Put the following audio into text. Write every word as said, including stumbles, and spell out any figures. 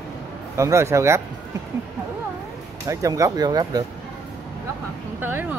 Con đó là sao gấp? Ở trong góc vô gấp được. Góc hả? Không tới đúng không?